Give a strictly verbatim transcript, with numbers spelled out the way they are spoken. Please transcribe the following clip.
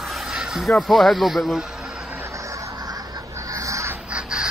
He's gonna pull ahead a little bit, Luke.